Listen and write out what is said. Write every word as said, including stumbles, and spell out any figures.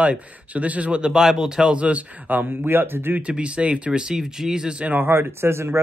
So this is what the Bible tells us um, we ought to do to be saved, to receive Jesus in our heart. It says in